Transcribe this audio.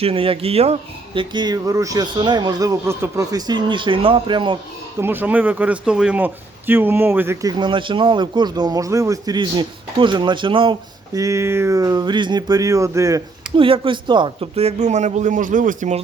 Як і я, який вирощує свиней, можливо, просто професійніший напрямок, тому що ми використовуємо ті умови, з яких ми починали, в кожного можливості різні, кожен починав і в різні періоди. Ну, якось так. Тобто, якби в мене були можливості, можливо,